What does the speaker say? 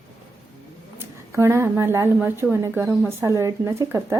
ઘણા આમાં લાલ મરચું અને ગરમ મસાલો એડ નથી કરતા.